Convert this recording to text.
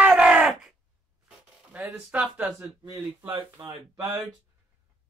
Man, the stuff doesn't really float my boat.